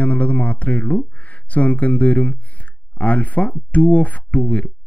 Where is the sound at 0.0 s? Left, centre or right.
Left.